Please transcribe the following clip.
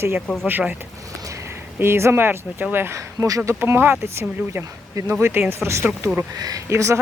Як ви вважаєте? І замерзнуть, але можна допомагати цим людям відновити інфраструктуру. І взагалі.